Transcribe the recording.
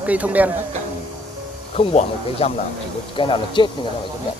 Cây thông đen. Không bỏ một cái răm nào, chỉ có cái nào là chết thì người ta phải chấp nhận.